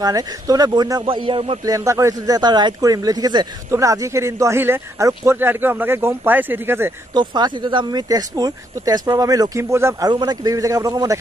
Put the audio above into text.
কাৰণে। তো মানে বহুত দিনৰ পৰা ই আৰু মই প্লেন এটা কৰিছিলোঁ যে এটা ৰাইড কৰিম বুলি, ঠিক আছে। তো মানে আজি সেই দিনটো আহিলে আৰু ক'ত ৰাইড কৰিম আপোনালোকে গম পাইছে, ঠিক আছে। তো ফাৰ্ষ্ট এতিয়া যাম আমি তেজপুৰ। তো তেজপুৰৰ পৰা আমি লখিমপুৰ যাম আৰু মানে কিবা কিবি জেগা আপোনালোকক মই।